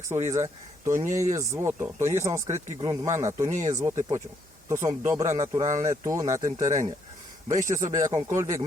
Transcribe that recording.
Riese, to nie jest złoto, to nie są skrytki Grundmanna, to nie jest złoty pociąg. To są dobra naturalne tu, na tym terenie. Weźcie sobie jakąkolwiek